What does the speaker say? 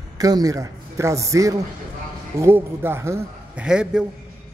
Câmera traseiro, logo da Ram, Rebel.